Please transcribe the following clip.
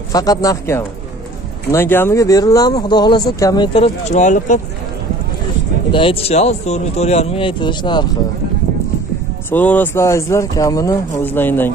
Faqat narx kami. Bundan kamiga beriladimi? Xudo xolasa kamaytirib, chiroyli qilib. Endi aytishi hozir 4 ming, 4,5 ming aytilish narxi. So'raverasizlar azizlar, kamini o'zlaringdan.